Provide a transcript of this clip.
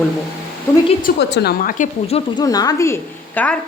বলবো, তুমি কিচ্ছু করছো না, মাকে পুজো টুজো না দিয়ে কার।